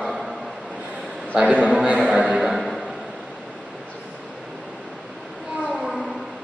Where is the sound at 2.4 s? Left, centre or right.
Centre.